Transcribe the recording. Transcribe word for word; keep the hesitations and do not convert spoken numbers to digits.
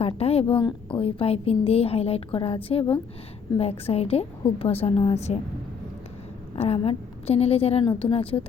কাটা এবং ওই পাইপিং দিয়েই হাইলাইট করা আছে এবং ব্যাক সাইডে হুক বসানো আছে। আর আমার চ্যানেলে যারা নতুন আছো।